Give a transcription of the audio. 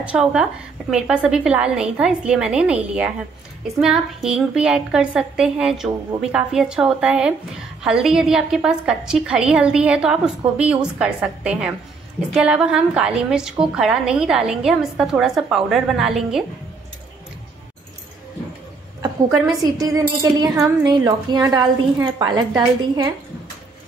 अच्छा होगा, बट मेरे पास अभी फ़िलहाल नहीं था इसलिए मैंने नहीं लिया है। इसमें आप हींग भी ऐड कर सकते हैं, जो वो भी काफ़ी अच्छा होता है। हल्दी यदि आपके पास कच्ची खड़ी हल्दी है तो आप उसको भी यूज़ कर सकते हैं। इसके अलावा हम काली मिर्च को खड़ा नहीं डालेंगे, हम इसका थोड़ा सा पाउडर बना लेंगे। अब कुकर में सीटी देने के लिए हमने लौकियाँ डाल दी हैं, पालक डाल दी है।